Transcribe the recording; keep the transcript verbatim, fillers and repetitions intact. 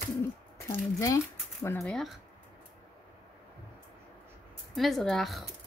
ניקח את זה, בוא נריח. אין לזה ריח.